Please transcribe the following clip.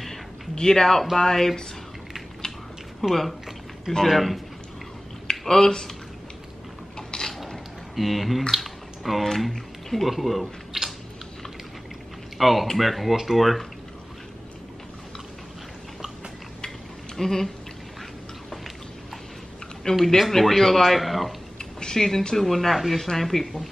Get Out vibes. Who else? You said us. Mm-hmm. Who else? Who else? Oh, American Horror Story. Mm-hmm. And we definitely feel like style. Season 2 will not be the same people.